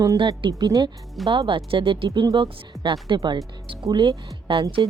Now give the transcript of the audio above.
সন্ধ্যার টিফিনে বা বাচ্চাদের টিফিন বক্স রাখতে পারেন। স্কুলে লাঞ্চের।